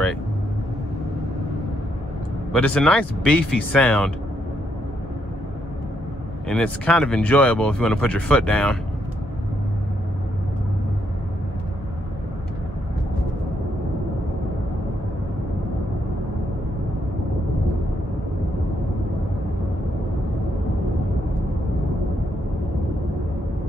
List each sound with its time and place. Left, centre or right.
2.5 s speech: centre
6.5 s speech: centre